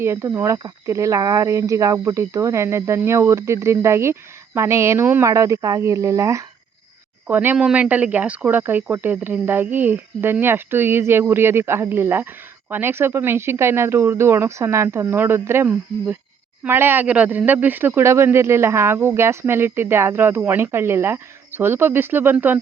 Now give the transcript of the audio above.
ಅಂತೂ ನೋಡೋಕ್ಕಾಗ್ತಿರ್ಲಿಲ್ಲ, ಆ ರೇಂಜಿಗೆ ಆಗ್ಬಿಟ್ಟಿತ್ತು. ನೆನ್ನೆ ಧನ್ಯ ಹುರ್ದಿದ್ರಿಂದಾಗಿ ಮನೆ ಏನೂ ಮಾಡೋದಕ್ಕಾಗಿರಲಿಲ್ಲ. ಕೊನೆ ಮೂಮೆಂಟಲ್ಲಿ ಗ್ಯಾಸ್ ಕೂಡ ಕೈ ಕೊಟ್ಟಿದ್ದರಿಂದಾಗಿ ಧನ್ಯ ಅಷ್ಟು ಈಸಿಯಾಗಿ ಹುರಿಯೋದಕ್ಕೆ ಆಗಲಿಲ್ಲ. ಕೊನೆಗೆ ಸ್ವಲ್ಪ ಮೆಣಸಿನ್ಕಾಯಿನಾದರೂ ಹುರಿದು ಒಣಗ್ಸೋಣ ಅಂತ ನೋಡಿದ್ರೆ ಮಳೆ ಆಗಿರೋದ್ರಿಂದ ಬಿಸಿಲು ಕೂಡ ಬಂದಿರಲಿಲ್ಲ. ಹಾಗೂ ಗ್ಯಾಸ್ ಮೇಲೆ ಇಟ್ಟಿದ್ದೆ, ಆದರೂ ಅದು ಒಣಕೊಳ್ಳಿಲ್ಲ. ಸ್ವಲ್ಪ ಬಿಸಿಲು ಬಂತು ಅಂತ.